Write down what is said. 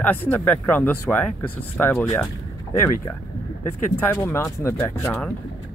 Us in the background this way, because it's stable here. There we go. Let's get Table Mountain in the background.